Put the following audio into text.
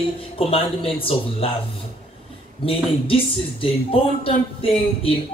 Commandments of love. Meaning this is the important thing in